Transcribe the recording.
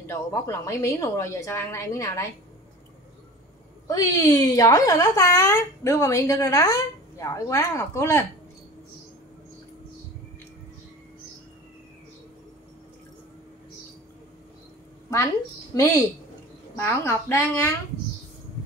Đồ bóc lần mấy miếng luôn rồi, giờ sao ăn đây, miếng nào đây? Ui, giỏi rồi đó ta, đưa vào miệng được rồi đó. Giỏi quá, Ngọc cố lên. Bánh mì Bảo Ngọc đang ăn.